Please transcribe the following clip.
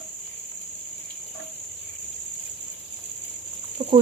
ഇപ്പോൾ